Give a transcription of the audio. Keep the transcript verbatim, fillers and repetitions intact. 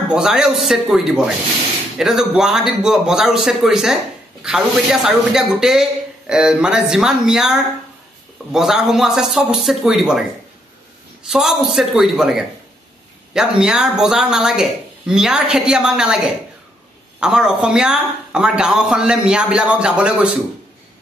বজাৰে উচ্ছেদ কৰি দিব লাগে। এতিয়া যে গুৱাহাটীত বজাৰ উচ্ছেদ কৰিছে, খাৰুপেটীয়া চাৰুপেটীয়া গোটেই মানে যিমান মিয়াৰ বজাৰসমূহ আছে চব উচ্ছেদ কৰি দিব লাগে, চব উচ্ছেদ কৰি দিব লাগে। ইয়াত মিয়াৰ বজাৰ নালাগে, মিয়াৰ খেতি আমাক নালাগে। আমাৰ অসমীয়া আমাৰ গাঁও এখনলৈ মিয়াবিলাকক যাবলৈ কৈছোঁ।